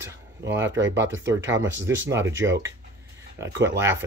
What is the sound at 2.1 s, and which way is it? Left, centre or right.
Speech, centre.